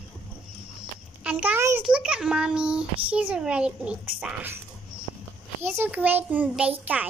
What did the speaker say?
And guys, look at Mommy. She's a great mixer. She's a great baker.